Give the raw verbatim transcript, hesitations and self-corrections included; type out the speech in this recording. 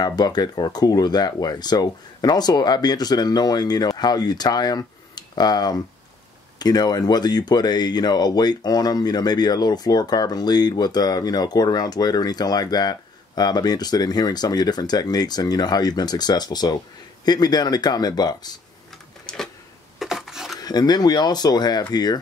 Our bucket or cooler that way. So, and also I'd be interested in knowing, you know, how you tie them, um, you know, and whether you put a, you know, a weight on them, you know, maybe a little fluorocarbon lead with a, you know, a quarter ounce weight or anything like that. Um, I'd be interested in hearing some of your different techniques and, you know, how you've been successful. So hit me down in the comment box. And then we also have here